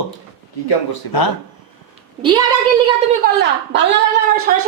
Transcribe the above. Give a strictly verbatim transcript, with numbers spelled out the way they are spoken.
কি কাম করছি? হ্যাঁ। বিয়াটা কি লিগা তুমি করলা? ভালো না লাগলে আমার সরাসরি।